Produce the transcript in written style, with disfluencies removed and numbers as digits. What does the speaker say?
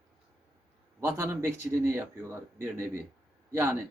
Vatanın bekçiliğini yapıyorlar bir nevi. Yani.